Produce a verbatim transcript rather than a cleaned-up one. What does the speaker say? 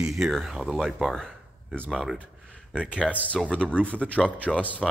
Here how the light bar is mounted, and it casts over the roof of the truck just fine.